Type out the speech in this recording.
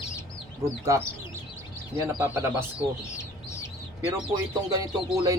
Broodcock. Yan napapalabas ko. Pero po itong ganitong kulay.